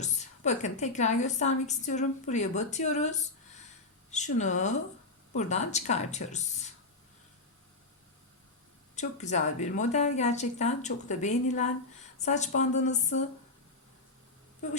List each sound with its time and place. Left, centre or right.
0.0 s a woman's voice: centre
9.0 s a woman's voice: centre